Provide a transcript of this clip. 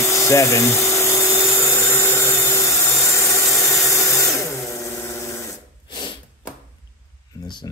7. And this is